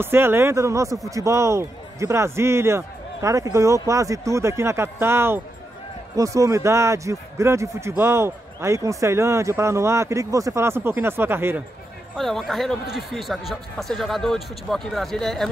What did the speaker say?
Você é lenda do nosso futebol de Brasília, cara que ganhou quase tudo aqui na capital, com sua humildade, grande futebol, aí com Ceilândia, Paranoá. Queria que você falasse um pouquinho da sua carreira. Olha, uma carreira muito difícil. Para ser jogador de futebol aqui em Brasília é